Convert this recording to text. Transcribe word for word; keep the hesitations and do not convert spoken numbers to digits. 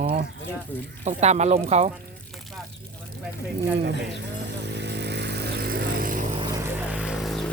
ไม่ได้ฝืน ต้องตามอารมณ์เขา อืม